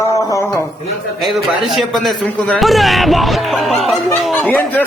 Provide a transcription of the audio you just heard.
ಇದು ಭಾರಿ ಶೇಪ್ ಬಂದೆ ಸುಮ್ ಕುಂದ್ರ. ಏನ್?